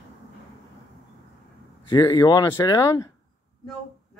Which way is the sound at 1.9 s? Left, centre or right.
Centre.